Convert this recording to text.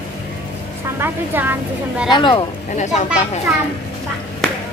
Sampah tuh jangan di sembarangan. Halo, enak sampah. Sampah.